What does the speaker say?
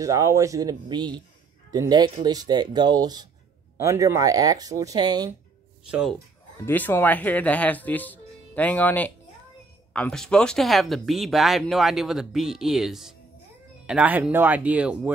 It's always going to be the necklace that goes under my actual chain. So this one right here that has this thing on it, I'm supposed to have the B, but I have no idea what the B is. And I have no idea where.